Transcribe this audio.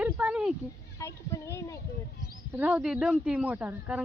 पाणी आहे की? हाय की, पण येई नाही की वर. राहू दे, दमती मोटार कारण.